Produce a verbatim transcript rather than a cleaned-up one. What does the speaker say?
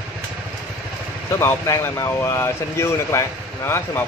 Số một đang là màu xanh dương nè các bạn. Đó, số một.